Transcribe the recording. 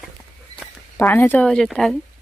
पाण्याचा आवाज येत आहे.